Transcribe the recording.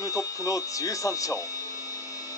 ムトップの13勝。